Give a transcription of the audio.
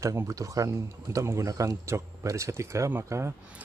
Sedang membutuhkan untuk menggunakan jok baris ketiga, maka